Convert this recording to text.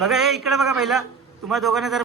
बघा, हे इकडे बघा पहिला. तुम्हाला दोघांना जर.